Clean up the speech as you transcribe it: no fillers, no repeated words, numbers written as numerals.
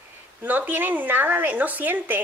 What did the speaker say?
No tiene nada de, no siente.